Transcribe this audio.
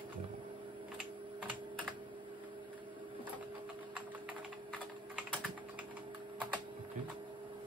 Okay.